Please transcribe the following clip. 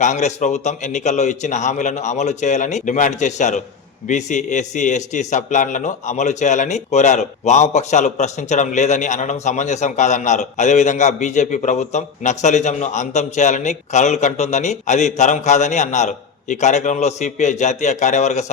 కాంగ్రెస్ ప్రభుత్వం ఎన్నికల్లో ఇచ్చిన హామీలను అమలు చేయాలని డిమాండ్ చేశారు. BC, SC, ST సబ్ప్లాన్లను అమలు చేయాలని కోరారు. వామపక్షాలు ప్రశ్నించడం లేదని అనడం సమంజసం కాదన్నారు. అదేవిధంగా బీజేపీ ప్రభుత్వం నక్సలిజంను అంతం చేయాలని కలలు కంటుందని, అది తరం కాదని అన్నారు. ఈ కార్యక్రమంలో సిపిఐ జాతీయ కార్యవర్గ.